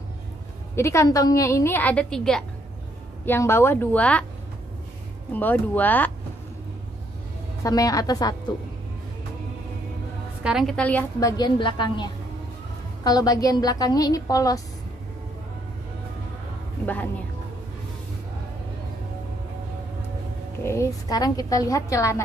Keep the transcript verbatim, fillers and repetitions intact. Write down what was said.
Jadi kantongnya ini ada tiga. Yang bawah dua, yang bawah dua, sama yang atas satu. Sekarang kita lihat bagian belakangnya. Kalau bagian belakangnya ini polos. Ini bahannya. Oke, sekarang kita lihat celana.